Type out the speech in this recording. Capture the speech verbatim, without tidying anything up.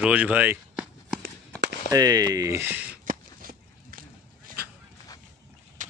রোজ ভাই, এই।